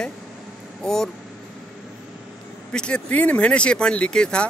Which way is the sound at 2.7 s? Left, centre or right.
Centre.